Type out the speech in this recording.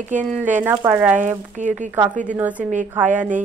लेकिन लेना पड़ रहा है क्योंकि काफ़ी दिनों से मैं खाया नहीं।